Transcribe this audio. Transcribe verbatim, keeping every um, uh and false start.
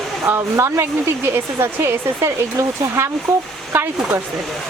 Non magnetic যে SS আছে, SS এর এগুলো হচ্ছে হ্যামকো কারি কুকার্সের।